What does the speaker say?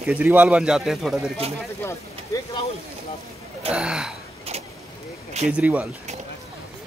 केजरीवाल बन जाते हैं थोड़ा देर के लिए। केजरीवाल।